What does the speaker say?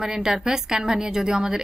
Interface. Canva নিয়ে যদিও আমাদের